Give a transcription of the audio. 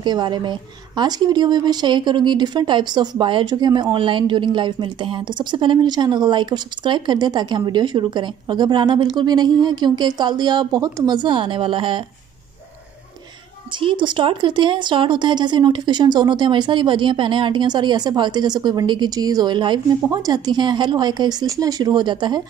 के बारे में। आज की वीडियो में मैं शेयर करूंगी different types of buyer जो कि हमें online during live मिलते हैं। तो सबसे पहले मेरे चैनल को लाइक और सब्सक्राइब कर दें ताकि हम वीडियो शुरू करें, और घबराना बिल्कुल भी नहीं है क्योंकि कल या बहुत मज़ा आने वाला है जी। तो स्टार्ट करते हैं। स्टार्ट होता है जैसे नोटिफिकेशन ऑन होते हैं, हमारी सारी बाजियाँ, बहनें, आंटियाँ सारी ऐसे भागते हैं जैसे कोई वंडी की चीज़ हो, लाइव में पहुँच जाती हैं। हेलो हाई का एक सिलसिला शुरू हो जाता है।